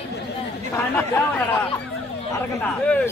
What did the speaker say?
நான் என்ன தேவனடா? அரக்கண்டா.